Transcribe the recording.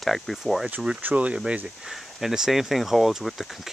Before. It's truly amazing. And the same thing holds with the